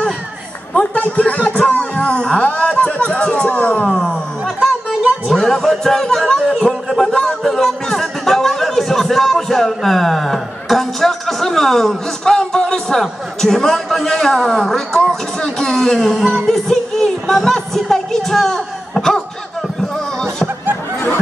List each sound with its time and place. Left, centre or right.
0.7 s speech: left
5.3 s a man's voice: centre